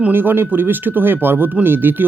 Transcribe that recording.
মুনিগণে পরিবেষ্টিত হয়ে পর্বতমুনি দ্বিতীয়।